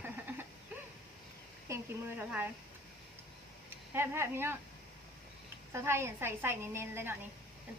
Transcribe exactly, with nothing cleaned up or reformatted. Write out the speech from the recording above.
เก่งฝีมือสาวไทย แพ้แพ้พี่น้อง สาวไทยเนี่ยใส่ใส่เน้นๆเลยเนาะนี่.